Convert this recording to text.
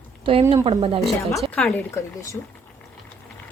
તો એમને પણ બનાવી શકાય છે. ખાંડ એડ કરી દઈશું.